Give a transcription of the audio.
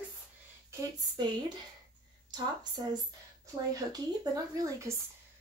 Kate Spade top says play hooky, but not really because